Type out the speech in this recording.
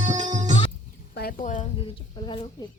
पाय पोळा, चप्पल घालू.